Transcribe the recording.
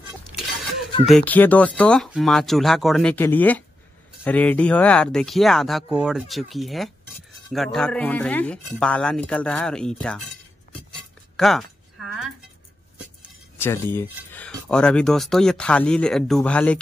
देखिए दोस्तों, माँ चूल्हा कोड़ने के लिए रेडी हो और देखिए आधा कोड़ चुकी है, गड्ढा खोन रही है, बाला निकल रहा है और ईंटा का। हाँ। चलिए, और अभी दोस्तों ये थाली डूबा लेके।